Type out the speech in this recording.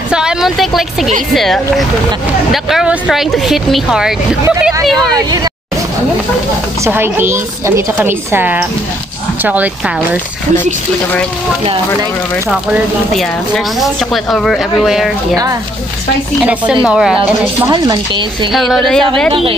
So I'm on take like Sagasa. The car was trying to hit me hard. Hit me hard. So hi guys, andito kami sa Chocolate Palace. Like, look over it. Yeah, like chocolate. Yeah, there's chocolate over everywhere. Yeah. Spicy. And it's Samora. And it's Mahal man kay. Sige, Hello, diabetes.